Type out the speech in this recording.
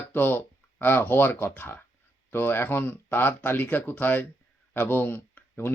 তো হওয়ার কথা। তো এখন তার তালিকা কোথায় এবং উনি